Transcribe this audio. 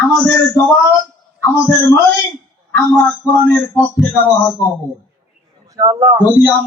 আমাদের জবান, আমাদের মাইন্ড আমরা কোরআনের পক্ষে ব্যবহার করব। যদি।